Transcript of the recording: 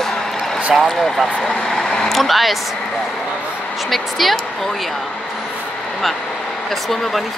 Sahne, Waffel. Und Eis. Schmeckt's dir? Oh ja. Immer. Das wollen wir aber nicht.